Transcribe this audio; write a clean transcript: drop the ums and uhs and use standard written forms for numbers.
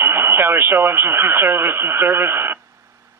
County show engine 2 service and service.